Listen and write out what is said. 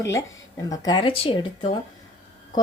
நம்ம கரைச்சி எடுத்தோம்.